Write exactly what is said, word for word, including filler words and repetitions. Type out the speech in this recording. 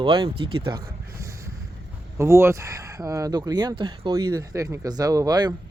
Заливаємо тільки так. Вот. Е, До клієнта, коли їде техніка, заливаємо.